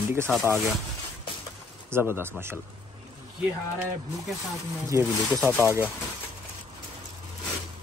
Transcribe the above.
के साथ आ गया, ज़बरदस्त माशाल्लाह। ये आ रहा है ब्लू के साथ में, ये ब्लू के साथ आ गया।